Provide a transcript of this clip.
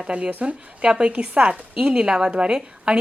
आली असून त्यापैकी 7 ई लिलावाद्वारे आणि